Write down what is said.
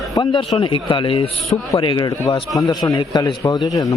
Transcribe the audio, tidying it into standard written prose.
1541 super A grade કપાસ 1541 ભાવ થયો છે.